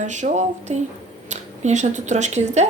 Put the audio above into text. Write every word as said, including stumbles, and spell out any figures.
Жовтий. Звісно, тут трошки здер.